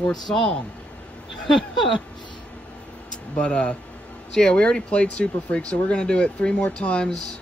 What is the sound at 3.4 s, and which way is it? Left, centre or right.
Speech, left.